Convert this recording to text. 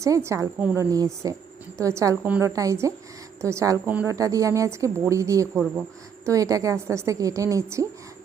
চাল কুমড়ো নিয়ে এসছে। তো চাল কুমড়োটা এই যে, তো চাল কুমড়োটা দিয়ে আমি আজকে বড়ি দিয়ে করব। তো এটাকে আস্তে আস্তে কেটে নিচ্ছি।